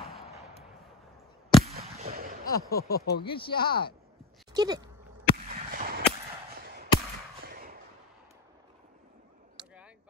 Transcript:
Oh, good shot. Get it.